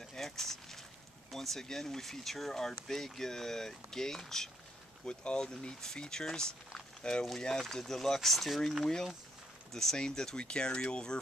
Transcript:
X. Once again, we feature our big gauge with all the neat features. We have the deluxe steering wheel, the same that we carry over.